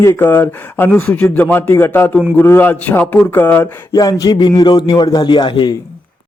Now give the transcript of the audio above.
अनुसूचित जमाती गटातून गुरुराज शहापूरकर यांची बिनविरोध निवड झाली आहे.